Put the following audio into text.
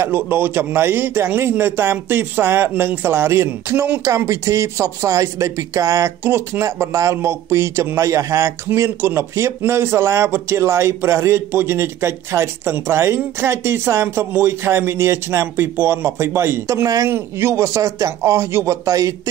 លក់ដូរចំណីទាំងនេះនៅតាមទីផ្សារនិងសាលារៀន។ ក្នុងកម្មវិធីផ្សព្វផ្សាយស្ដីពីការគ្រោះថ្នាក់បណ្ដាលមកពីចំណីអាហារគ្មានគុណភាពនៅសាលាវិទ្យាល័យព្រះរាជពូជនីយកិច្ចខេត្តស្ទឹងត្រែង ថ្ងៃទី31ខែមីនាឆ្នាំ2023 តំណាងយុវសិស្សទាំងអស់យុវតី។